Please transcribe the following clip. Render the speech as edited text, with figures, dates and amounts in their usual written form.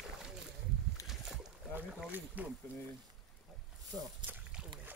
Jag vill inte ha in klumpen i... Så.